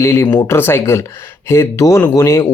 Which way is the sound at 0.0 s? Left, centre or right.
Left.